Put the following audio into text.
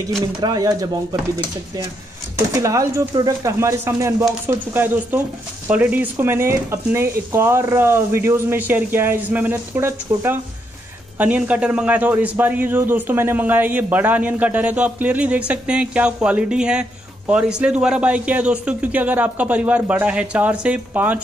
कि मिंत्रा या जबोंग पर भी देख सकते हैं। तो फिलहाल जो प्रोडक्ट हमारे सामने अनबॉक्स हो चुका है दोस्तों, ऑलरेडी इसको मैंने अपने एक और वीडियोस में शेयर किया है जिसमें मैंने थोड़ा छोटा अनियन कटर मंगाया था और इस बार ये जो दोस्तों मैंने मंगाया ये बड़ा अनियन कटर है। तो आप क्लियरली देख सकते हैं क्या क्वालिटी है और इसलिए दोबारा बाय किया है दोस्तों क्योंकि अगर आपका परिवार बड़ा है, 4 से 5